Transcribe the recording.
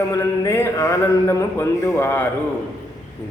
ఆనందము పొందువారు.